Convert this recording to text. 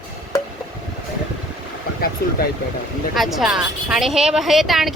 କॅପ୍ସୁଲ type आहे. अच्छा, आणि हे तर आणखी.